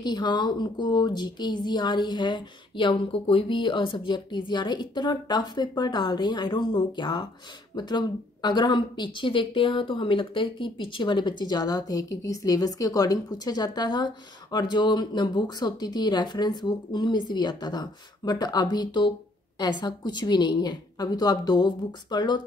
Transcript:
कि हाँ उनको जीके इजी आ रही है या उनको कोई भी सब्जेक्ट इजी आ रहा है। इतना टफ पेपर डाल रहे हैं, I don't know क्या मतलब। अगर हम पीछे देखते हैं तो हमें लगता है कि पीछे वाले बच्चे ज़्यादा थे, क्योंकि सिलेबस के अकॉर्डिंग पूछा जाता था और जो बुक्स होती थी रेफरेंस बुक उनमें से भी आता था। बट अभी तो ऐसा कुछ भी नहीं है। अभी तो आप दो बुक्स पढ़ लो।